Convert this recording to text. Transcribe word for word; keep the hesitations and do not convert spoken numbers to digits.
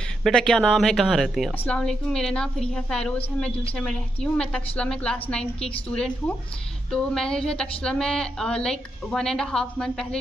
बेटा, क्या नाम है, कहाँ रहती हैं आप? अस्सलाम वालेकुम, मेरा नाम फरीहा फ़ैरोज़ है, मैं दूसरे में रहती हूँ। मैं तक्षशिला में क्लास नाइन्थ की एक स्टूडेंट हूँ। तो मैंने जो है तक्षशिला में like one and half month पहले।